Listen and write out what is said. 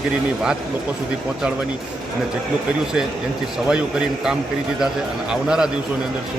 વાત લોકો સુધી પહોંચાડવાની અને જેટલું કર્યું છે એનાથી સવાયું કરીને કામ કરી દીધા છે અને આવનારા દિવસોની અંદર.